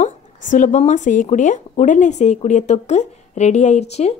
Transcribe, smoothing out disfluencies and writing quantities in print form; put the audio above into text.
சுலபமாக செய்யக்கூடிய உடனே செய்யக்கூடிய தொக்கு ரெடி ஆயிடுச்சு.